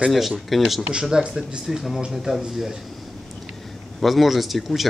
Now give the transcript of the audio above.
Конечно, конечно. Слушай, да, кстати, действительно можно и так сделать. Возможностей куча.